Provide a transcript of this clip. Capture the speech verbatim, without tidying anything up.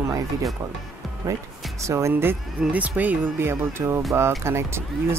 My video call, right? So in this in this way you will be able to uh, connect U S.